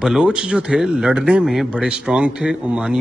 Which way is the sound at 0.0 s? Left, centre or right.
Centre.